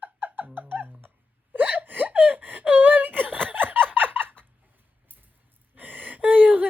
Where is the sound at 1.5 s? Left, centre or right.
Right.